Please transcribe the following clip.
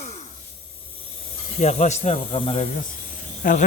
Yaklaştır abi kamerayı biraz.